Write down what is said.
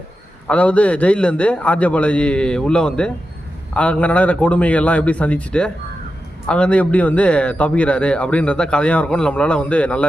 அதாவது ஜெயிலேருந்து ஆர்ஜே பாலாஜி உள்ளே வந்து அங்கே நடக்கிற கொடுமைகள்லாம் எப்படி சந்திச்சுட்டு அங்கேருந்து எப்படி வந்து தப்பிக்கிறாரு அப்படின்றத கதையாக இருக்கும்னு நம்மளால் வந்து நல்லா.